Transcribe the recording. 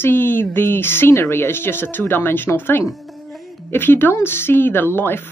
See the scenery as just a two-dimensional thing. If you don't see the life